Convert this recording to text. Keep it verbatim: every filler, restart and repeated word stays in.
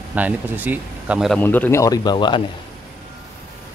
Nah, ini posisi kamera mundur, ini ori bawaan ya.